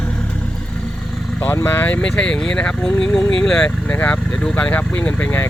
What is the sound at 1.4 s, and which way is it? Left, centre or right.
Speech, left.